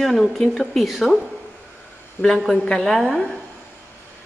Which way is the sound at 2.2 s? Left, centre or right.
Centre.